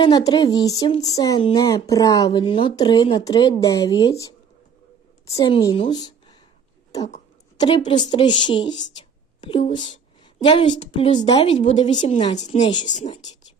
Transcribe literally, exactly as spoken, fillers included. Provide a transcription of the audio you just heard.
три на три вісім, це неправильно. три на три дев'ять. Це мінус. Так. три плюс три шість. Плюс дев'ять плюс дев'ять буде вісімнадцять, не шістнадцять.